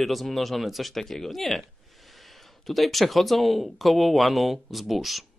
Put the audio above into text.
Rozmnożone, coś takiego. Nie. Tutaj przechodzą koło łanu zbóż.